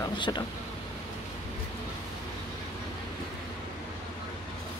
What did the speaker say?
অংশটা।